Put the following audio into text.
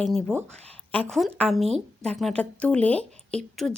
নিব। এখন আমি ঢাকনাটা তুলে একটু।